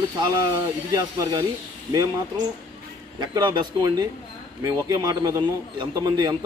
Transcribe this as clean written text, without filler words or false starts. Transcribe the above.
చాలా ఇది చేస్తున్నారు, కానీ మేము మాత్రం ఎక్కడా బెస్కోమండి. మేము ఒకే మాట మీద ఉన్నాం. ఎంతమంది ఎంత.